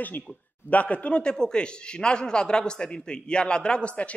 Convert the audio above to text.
Veșnicul. Dacă tu nu te pocăiești și n-ajungi la dragostea dintâi, iar la dragostea aceea